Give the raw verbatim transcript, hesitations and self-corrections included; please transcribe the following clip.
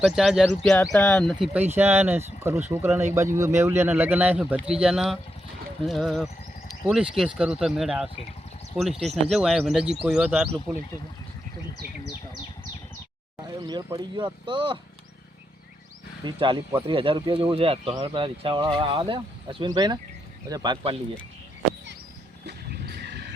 પચાસ હજાર રૂપિયા હતા, નથી પૈસા અને શું કરું? છોકરાને એક બાજુ મેવલિયાના લગ્ન આવ્યા છે, ભત્રીજાના. અ, પોલીસ કેસ કરું તો મેળ આવશે. પોલીસ સ્ટેશન જવું, આ નજીક કોઈ હોય તો આટલું police station police station જતા આવું. આ મેળ પડી ગયો આજ તો. ત્રીસ ચાલીસ પોત્રીસ હજાર રૂપિયા જેવું છે આજ તો. હવે પેલા રિક્ષાવાળા હવે આવવા દે અશ્વિનભાઈ ને, પછી ભાગ પાડી લઈએ.